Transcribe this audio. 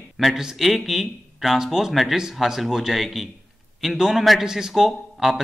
Matrix A की transpose matrix हासिल हो जाएगी। इन दोनों मैट्रिसेस को आपस